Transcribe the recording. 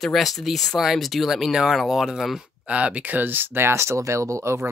the rest of these slimes, do let me know, and I'll order them, because they are still available over on